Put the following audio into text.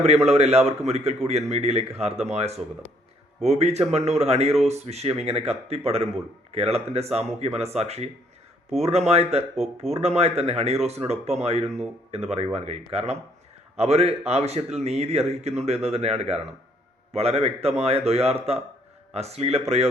പ്രിയമുള്ളവരെല്ലാവർക്കും ഒരിക്കൽ കൂടി എൻ മീഡിയയിലേക്ക് ഹാർദമായ സ്വാഗതം. ബോബി ചെമ്മണ്ണൂർ ഹണി റോസ് വിഷയം ഇങ്ങനെ കത്തിപ്പടരുമ്പോൾ കേരളത്തിന്റെ സാമൂഹ്യ മനസാക്ഷി പൂർണ്ണമായി തന്നെ ഹണി റോസിനോടൊപ്പമായിരുന്നു എന്ന് പറയുവാൻ കഴിയും. കാരണം അവർ ആവശ്യത്തിൽ നീതി അർഹിക്കുന്നുണ്ട് എന്ന് തന്നെയാണ് കാരണം. വളരെ വ്യക്തമായ ദ്വയാർത്ഥ അശ്ലീല.